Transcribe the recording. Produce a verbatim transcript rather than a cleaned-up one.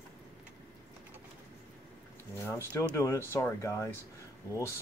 And I'm still doing it. Sorry, guys. A little